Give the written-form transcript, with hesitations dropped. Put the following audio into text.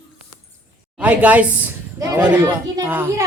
Hi guys. How are you?